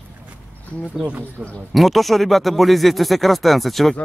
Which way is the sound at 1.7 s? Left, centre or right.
Centre.